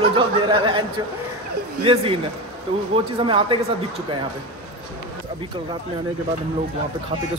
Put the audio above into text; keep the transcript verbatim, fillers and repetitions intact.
Job दे रहा है, ये सीन है। तो वो चीज़ हमें आते के साथ दिख चुका है यहाँ पे। अभी कल रात में आने के बाद हम लोग वहाँ पे खा पी के।